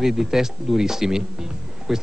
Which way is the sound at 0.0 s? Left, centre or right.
Centre.